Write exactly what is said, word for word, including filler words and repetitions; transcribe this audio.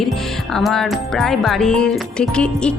আমার প্রায় বাড়ির থেকে।